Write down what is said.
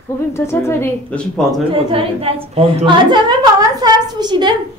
خوبیم، تو چطوری؟ داشتیم پانتومیم بازی چطوری؟ می‌کردیم. پانتومیم؟ آدم با من سبز پوشیده.